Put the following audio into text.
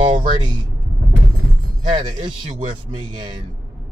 Already had an issue with me and